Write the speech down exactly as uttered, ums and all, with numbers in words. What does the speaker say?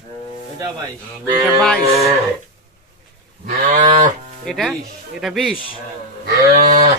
এটা বাইশ। এটা বাইশ। এটা এটা বিশ।